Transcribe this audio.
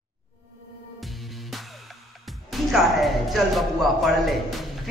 ई का है, चल बबुआ पढ़ ले।